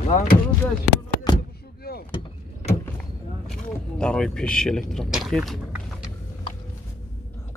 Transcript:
Дарои пеши электропакет.